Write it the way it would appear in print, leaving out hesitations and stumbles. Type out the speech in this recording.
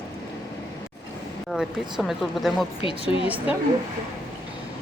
Дали піцу, ми тут будемо піцу їсти.